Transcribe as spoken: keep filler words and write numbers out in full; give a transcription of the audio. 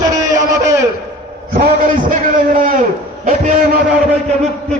আমাদের সহকারী secretary general ATM আজহার ভাইকে মুক্তি।